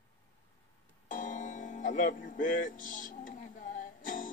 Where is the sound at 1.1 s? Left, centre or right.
Left.